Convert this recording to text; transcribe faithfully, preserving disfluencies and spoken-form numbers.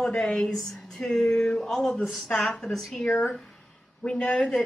Holidays to all of the staff that is here. We know that.